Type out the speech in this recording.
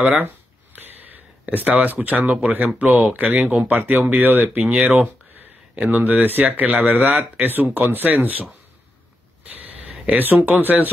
Estaba escuchando, por ejemplo, que alguien compartía un video de Piñero en donde decía que la verdad es un consenso. Es un consenso.